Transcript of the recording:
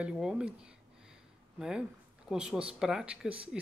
Homem, né, com suas práticas e